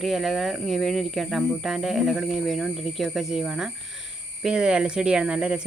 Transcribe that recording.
ഇലകൾ ഇങ്ങനെ വീണിരിക്കുകയാണ്. റംബൂട്ടാന്റെ ഇലകൾ ഇങ്ങനെ വീണുകൊണ്ടിരിക്കുകയൊക്കെ ചെയ്യുവാണ്. പിന്നെ ഇത് ഇലച്ചെടിയാണ്, നല്ല രസം.